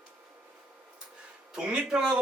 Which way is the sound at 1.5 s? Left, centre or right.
Centre.